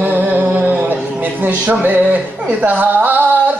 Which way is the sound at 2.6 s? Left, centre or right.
Right.